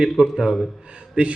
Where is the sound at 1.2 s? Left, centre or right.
Right.